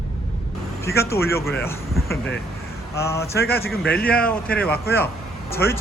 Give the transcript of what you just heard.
비가 또 오려고 그래요. 네. 저희가 지금 멜리아 호텔에 왔고요. 저희